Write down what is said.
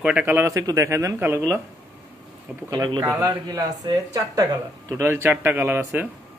কয়টা কালার আছে একটু দেখাই দেন কালারগুলো আপু, কালারগুলো। কালার গুলা আছে চারটা কালার, টোটাল চারটা কালার আছে।